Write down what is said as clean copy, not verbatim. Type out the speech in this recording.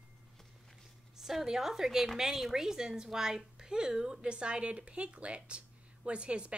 So the author gave many reasons why Pooh decided Piglet was his best.